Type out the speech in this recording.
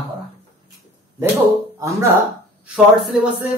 করা। দেখো, আমরা শর্ট সিলেবাসে।